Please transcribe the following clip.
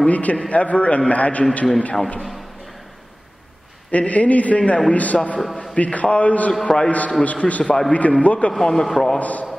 We can ever imagine to encounter. In anything that we suffer, because Christ was crucified, we can look upon the cross.